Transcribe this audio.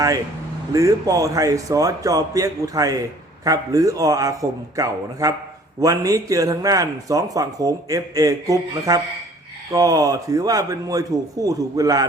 หรือปอไทยสจเปียกอุทัยครับหรือออาคมเก่านะครับ วันนี้เจอทางด้านสองฝั่งโขง FA Group นะครับ ก็ถือว่าเป็นมวยถูกคู่ถูกเวลา